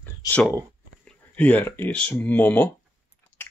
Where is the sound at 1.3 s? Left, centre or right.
Left.